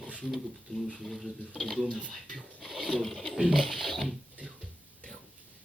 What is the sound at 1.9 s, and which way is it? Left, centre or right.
Speech, left.